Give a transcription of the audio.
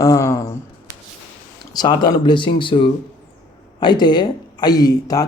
సాతాను బ్లెస్సింగ్స్. అయితే అవి.